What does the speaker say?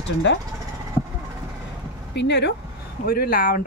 ഉണ്ട്. പിന്നെ ഒരു ലാവൻഡർ.